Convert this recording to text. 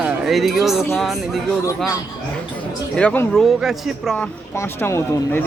এইদিকেও দোকান, এদিকেও দোকান, এরকম রোগ আছে প্রায় 5টা মতন।